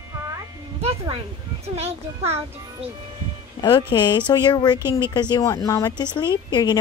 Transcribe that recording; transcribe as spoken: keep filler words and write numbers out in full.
This one to make you fall to sleep. Okay, so you're working because you want mama to sleep? You're gonna